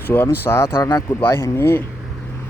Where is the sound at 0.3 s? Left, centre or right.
Left.